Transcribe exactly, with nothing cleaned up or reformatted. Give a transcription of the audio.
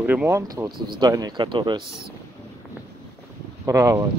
Ремонт вот в здании, которое справа.